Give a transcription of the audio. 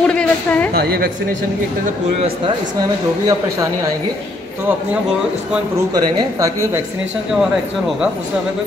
पूर्ण व्यवस्था है। हाँ, ये वैक्सीनेशन की एक तरह से पूरी व्यवस्था है। इसमें हमें जो भी अब परेशानी आएगी तो अपनी हम वो इसको इम्प्रूव करेंगे ताकि वैक्सीनेशन जो हमारा एक्चुअल होगा उसमें हमें कोई।